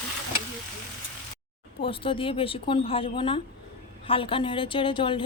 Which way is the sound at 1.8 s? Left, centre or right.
Centre.